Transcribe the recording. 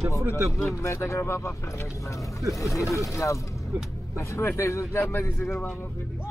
A fruta, não me mete a gravar para a frente, não. Tens no telhado. Mas também tens no telhado, mas isso a gravar para a frente.